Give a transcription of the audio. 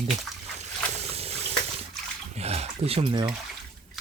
야, 끝이 없네요.